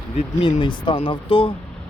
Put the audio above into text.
Відмінний стан авто.